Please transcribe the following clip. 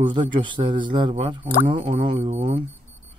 Burada göstəricilər var. Onu ona uyğun.